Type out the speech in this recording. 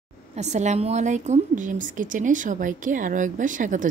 আসসালামু আলাইকুম, ড্রিমস কিচেনে সবাইকে আরও একবার স্বাগত।